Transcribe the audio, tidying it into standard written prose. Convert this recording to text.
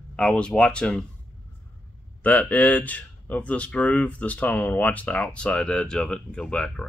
I was watching that edge of this groove. This time I'm going to watch the outside edge of it and go back around.